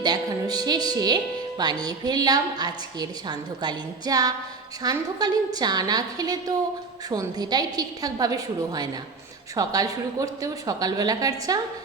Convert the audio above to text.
দেখানো শেষে বানিয়ে ফেললাম আজকের সান্ধ্যকালীন চা। সান্ধ্যকালীন চা না খেলে তো সন্ধেটাই ঠিকঠাকভাবে শুরু হয় না। সকাল শুরু করতেও সকালবেলাকার চা।